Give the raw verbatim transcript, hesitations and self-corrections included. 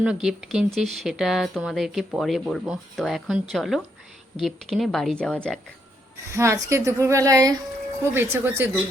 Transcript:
Gift কিনছি সেটা তোমাদেরকে পরে বলবো। তো এখন চলো গিফট কিনে বাড়ি যাওয়া যাক। আজকে দুপুরবেলায় খুব ইচ্ছে করছে দুধ।